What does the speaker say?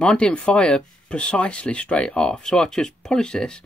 Mine didn't fire precisely straight off, so I just polished this.